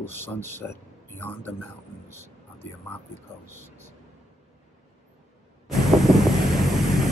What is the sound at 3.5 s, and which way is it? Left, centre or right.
Speech, centre.